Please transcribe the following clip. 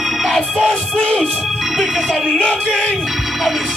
My first fruits, because I'm looking, I'm